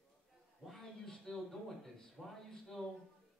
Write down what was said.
Why are you still doing this? Why are you still